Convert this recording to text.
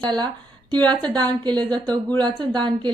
त्याला तिळाचं दान केलं जातं, गुळाचं दान केलं.